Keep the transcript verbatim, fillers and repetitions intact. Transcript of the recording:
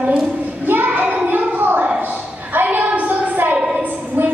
Yeah, and the nail polish. I know, I'm so excited. It's winter.